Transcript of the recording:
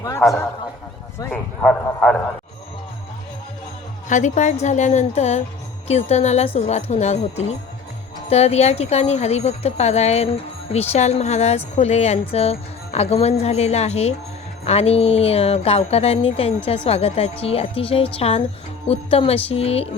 हरिपाठ झाल्यानंतर कीर्तनाला सुरुवात होणार होती. तर या ठिकाणी हरिभक्त पारायण विशाल महाराज खोले यांचं आगमन झालेलं आहे आणि गावकऱ्यांनी त्यांच्या स्वागताची अतिशय छान उत्तम अशी.